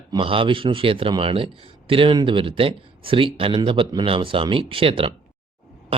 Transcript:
മഹാവിഷ്ണു ക്ഷേത്രമാണ് തിരുവനന്തപുരത്തെ ശ്രീ അനന്തപത്മനാഭസ്വാമി ക്ഷേത്രം.